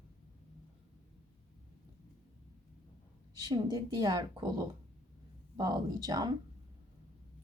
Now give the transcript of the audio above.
Şimdi diğer kolu bağlayacağım.